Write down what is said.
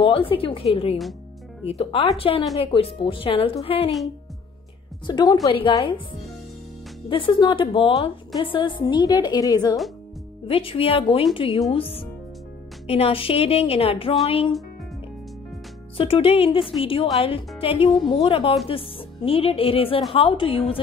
Ball से क्यों खेल रही हूँ? ये तो art channel है, कोई sports channel तो है नहीं। So don't worry guys, this is not a ball, this is kneaded eraser which we are going to use in our shading, in our drawing. So today in this video I'll tell you more about this kneaded eraser, how to use.